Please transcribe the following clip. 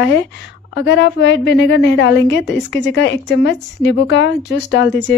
है। अगर आप वाइट विनेगर नहीं डालेंगे तो इसकी जगह 1 चम्मच नींबू का जूस डाल दीजिए।